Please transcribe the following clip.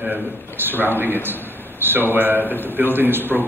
surrounding it. So the building is broken.